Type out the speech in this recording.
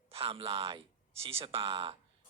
ไทม์ไลน์ชี้ชะตา